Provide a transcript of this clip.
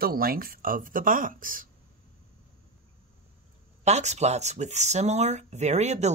The length of the box. Box plots with similar variability.